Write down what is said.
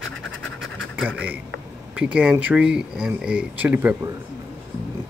Got a pecan tree and a chili pepper.